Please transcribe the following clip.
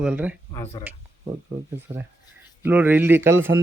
ಹೌದಲ್ರಿ? ಹಾಂ sir. Okay okay sir. ನೋಡಿರಿ, ಇಲ್ಲಿ ಕಲ್ಲು.